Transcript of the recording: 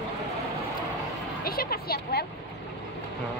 Deixa eu passear com ela. Não.